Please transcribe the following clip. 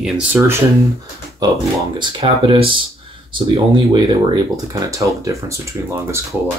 Insertion of longus capitis. So the only way that we're able to kind of tell the difference between longus colli